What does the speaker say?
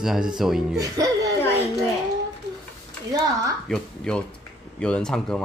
这还是只有音乐？只有音乐。你说什么？有人唱歌吗？